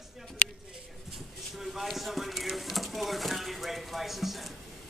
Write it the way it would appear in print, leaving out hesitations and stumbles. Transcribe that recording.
Step that we've taken is to invite someone here from the Fuller County Rape Crisis Center.